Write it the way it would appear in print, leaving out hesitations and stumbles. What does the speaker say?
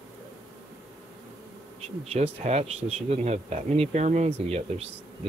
She just hatched, so she doesn't have that many pheromones, and yet there's